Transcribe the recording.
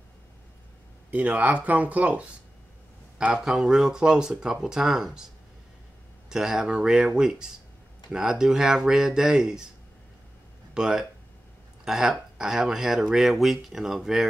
You know, I've come close. I've come real close a couple times to having red weeks. Now, I do have red days, but I haven't had a red week in a very,